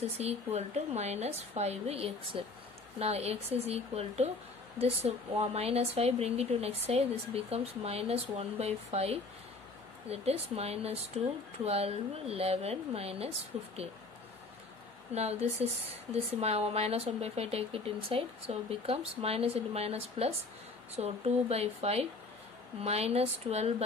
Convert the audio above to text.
Is equal to minus 5x. Now x is equal to this minus 5, bring it to next side, this becomes minus 1 by 5, that is minus 2, 12, 11, minus 15. Now this is my minus 1 by 5, take it inside, so it becomes minus into minus plus, so 2 by 5 minus 12.